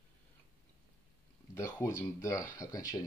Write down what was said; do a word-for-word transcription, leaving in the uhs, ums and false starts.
Доходим до окончания.